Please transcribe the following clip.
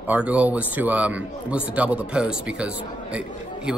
Our goal was to double the post because he